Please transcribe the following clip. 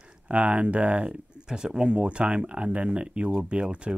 And press it one more time, and then you will be able to